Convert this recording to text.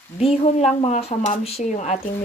Bihon lang mga kamamshi yung ating